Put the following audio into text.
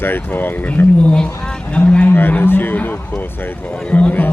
ไทรทองนะครับ ภายในชื่อลูกโพไซทองลำนี้